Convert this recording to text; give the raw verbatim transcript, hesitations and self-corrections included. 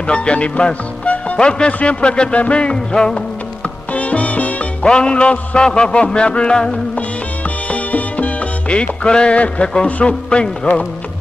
No te animas, porque siempre que te miro, con los ojos vos me hablas y crees que con suspiro.